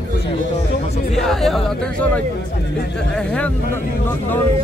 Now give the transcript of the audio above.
Yeah, I think so. Like, him, no.